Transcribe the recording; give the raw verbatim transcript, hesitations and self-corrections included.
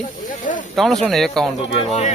ત્રણસો ને એકાવન રૂપિયા ભાવ.